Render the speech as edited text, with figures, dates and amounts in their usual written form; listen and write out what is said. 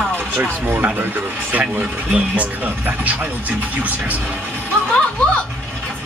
It takes more to make it Can you please curb that child's enthusiasm? But Mom, look!